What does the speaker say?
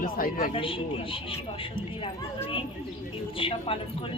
আমরা শীতের শেষে বসন্তের আগমনে এই উৎসব পালন করলাম।